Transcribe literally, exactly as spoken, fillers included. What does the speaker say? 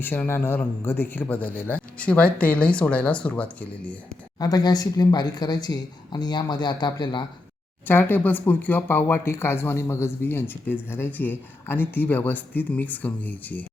मिश्रणानं रंग देखील बदललेला आहे, शिवाय तेलही सोडायला सुरुवात केलेली आहे. आता गॅसची फ्लेम बारीक करायची आणि यामध्ये आता आपल्याला चार टेबलस्पून किंवा पाव वाटी काजू आणि मगजबी यांची पेस्ट घालायची आहे आणि ती व्यवस्थित मिक्स करून घ्यायची आहे.